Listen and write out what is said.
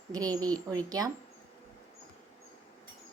Gravy ഒഴിക്കാം.